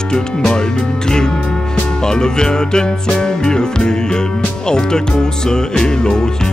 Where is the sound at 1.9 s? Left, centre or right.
Centre.